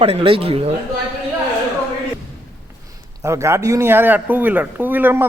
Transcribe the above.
ઉપાડીને લઈ ગયું. હવે ગાડીઓની હારે આ ટુ વ્હીલરમાં.